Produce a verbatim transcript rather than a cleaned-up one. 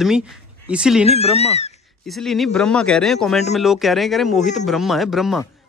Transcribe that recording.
आदमी इसीलिए नहीं ब्रह्मा, इसलिए नहीं ब्रह्मा कह रहे हैं, कमेंट में लोग कह रहे हैं, कह रहे हैं मोहित ब्रह्मा है ब्रह्मा।